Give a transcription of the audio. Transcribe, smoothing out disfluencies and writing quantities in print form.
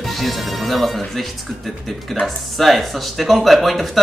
自信作でございますので、ぜひ作ってってください。そして今回ポイント2